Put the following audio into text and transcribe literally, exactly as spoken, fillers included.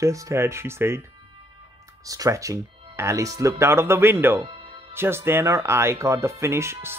Just had, she said. Stretching, Alice looked out of the window. Just then her eye caught the finished.